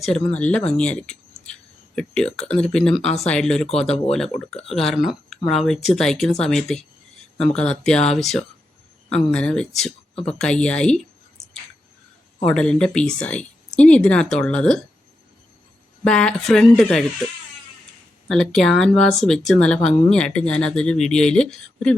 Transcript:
വരുമ്പോൾ നല്ല ഭംഗിയായിരിക്കും. വെട്ടി വെക്കുക. എന്നിട്ട് പിന്നെ ആ സൈഡിലൊരു കൊത പോലെ കൊടുക്കുക. കാരണം നമ്മൾ ആ വെച്ച് തയ്ക്കുന്ന സമയത്തേ നമുക്കത് അത്യാവശ്യം. അങ്ങനെ വെച്ചു. അപ്പോൾ കൈയായി, ഉടലിന്റെ പീസായി. ഇനി ഇതിനകത്തുള്ളത് ഫ്രണ്ട് കഴുത്ത് നല്ല ക്യാൻവാസ് വെച്ച് നല്ല ഭംഗിയായിട്ട് ഞാനതൊരു വീഡിയോയിൽ ഒരു.